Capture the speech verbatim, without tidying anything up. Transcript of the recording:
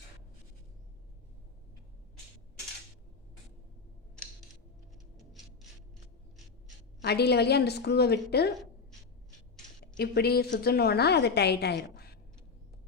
அடியில் வழியாக அந்த ஸ்க்ரூவை விட்டு இப்படி சுற்றினோன்னா அது டைட் ஆயிரும்.